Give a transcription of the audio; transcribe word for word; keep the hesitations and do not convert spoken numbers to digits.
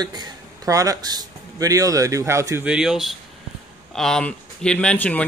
Products video that I do how-to videos. Um, he had mentioned when